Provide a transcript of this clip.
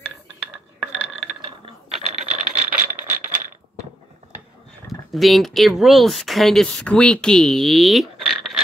Think it rolls kind of squeaky.